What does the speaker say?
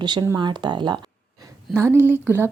ಮಾಡ್ತಾ ಇಲ್ಲ. ನಾನಿಲ್ಲಿ ಗುಲಾಬ್.